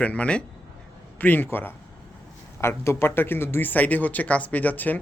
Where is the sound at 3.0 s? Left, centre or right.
Left.